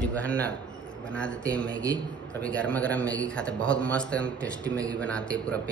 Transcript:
मेरी बहन ना बना देती है मैगी, तो अभी गर्मा गर्म मैगी खाते, बहुत मस्त एकदम टेस्टी मैगी बनाती है पूरा।